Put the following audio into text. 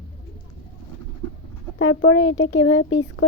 তারপরে এটাকে এভাবে পিস করে।